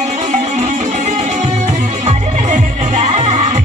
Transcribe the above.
(no speech)